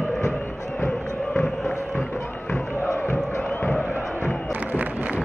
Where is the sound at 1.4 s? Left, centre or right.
Left.